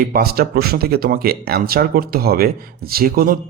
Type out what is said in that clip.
এই পাঁচটা প্রশ্ন থেকে তোমাকে অ্যান্সার করতে হবে যে কোনো।